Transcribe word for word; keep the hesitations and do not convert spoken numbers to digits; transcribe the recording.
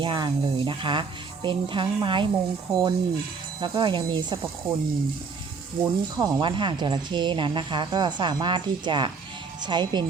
อย่างเลยนะคะ เป็นทั้งไม้มงคล แล้วก็ยังมีสรรพคุณ วุ้นของว่านหางจระเข้นั้นนะคะ ก็สามารถที่จะใช้เป็น